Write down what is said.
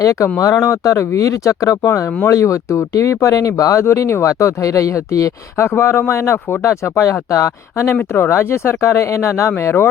એક મરણોત્તર વીરચક્ર પણ મળ્યું હતું. ટીવી પર એની બહાદુરીની વાતો થઈ રહી હતી, અખબારોમાં એના ફોટા છપાયા હતા અને મિત્રો, રાજ્ય સરકારે એના નામે રોડ.